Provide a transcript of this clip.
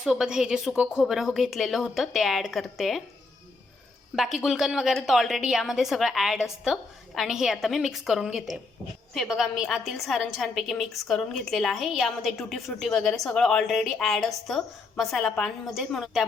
सोबत हे जे सुकं खोबरं घेतलेलं होतं ते ॲड करते. बाकी गुलकंद वगैरे तर ऑलरेडी यामध्ये सगळं ॲड असतं. आणि हे आता मी मिक्स करून घेते. हे बघा, मी आतील सारण छानपैकी मिक्स करून घेतलेलं आहे. यामध्ये टुटी फ्रुटी वगैरे सगळं ऑलरेडी ॲड असतं मसाला पानमध्ये, म्हणून त्या.